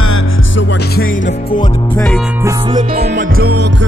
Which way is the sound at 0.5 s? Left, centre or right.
Left.